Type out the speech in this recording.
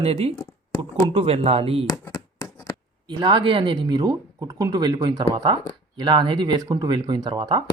అనేది కుట్టుకుంటూ వెళ్ళాలి. ఇలాగే అనేది మీరు కుట్టుకుంటూ వెళ్ళిపోయిన తర్వాత, ఇలా అనేది వేసుకుంటూ వెళ్ళిపోయిన తర్వాత.